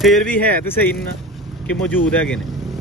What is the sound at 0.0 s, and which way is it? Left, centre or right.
Speech, centre.